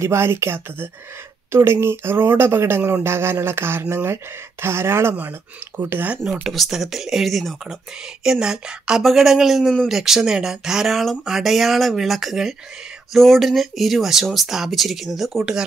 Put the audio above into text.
പരിപാലിക്കാത്തത് തുടങ്ങി റോഡപകടങ്ങൾ ഉണ്ടാകാനുള്ള കാരണങ്ങൾ ധാരാളമാണ്. കൂട്ടുകാർ നോട്ട് പുസ്തകത്തിൽ എഴുതി നോക്കണം. എന്നാൽ അപകടങ്ങളിൽ നിന്നും രക്ഷ നേടാൻ ധാരാളം അടയാള വിളക്കുകൾ റോഡിന് ഇരുവശവും സ്ഥാപിച്ചിരിക്കുന്നത് കൂട്ടുകാർ.